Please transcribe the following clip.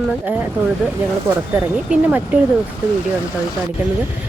തൊഴുത് ഞങ്ങൾ പുറത്തിറങ്ങി. പിന്നെ മറ്റൊരു ദിവസത്തെ വീഡിയോ ആണ് കേട്ടോ ഈ കാണിക്കുന്നത്.